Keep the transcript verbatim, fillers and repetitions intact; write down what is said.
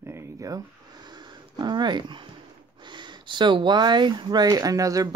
There you go. All right. So why write another book?